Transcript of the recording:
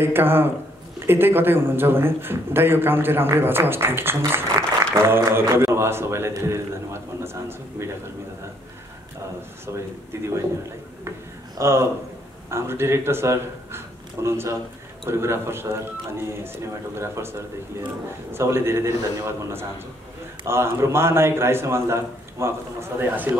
कहाँ यतै कतै हुनुहुन्छ भने दाइ यो काम चाहिँ राम्रै भएको छ, हस् thank you so much. धन्यवाद सबैलाई धेरै धेरै धन्यवाद भन्न चाहन्छु, मिडियाकर्मी तथा सबै दिदीबहिनीहरूलाई। हाम्रो डिरेक्टर सर हुनुहुन्छ, कोरियोग्राफर सर अनि सिनेमाटोग्राफर सरदेखि लिएर सबैले धेरै धेरै धन्यवाद भन्न चाहन्छु। हाम्रो महानायक राई समाल दा, उहाँको त म सधैँ आशीर्वाद।